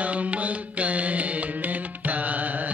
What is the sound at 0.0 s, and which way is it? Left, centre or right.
Music, right.